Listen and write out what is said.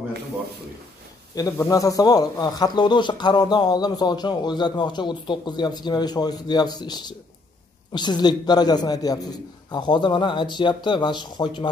Borib ko'ring. Endi bir narsasi bor, xatlovda o'sha qarordan oldin, misol uchun, o'zingiz aytmoqchi, 39 deyapsiz, 25% deyapsiz, ishsizlik darajasini aytyapsiz. Hozir mana aytishyapti, mana shu hokim.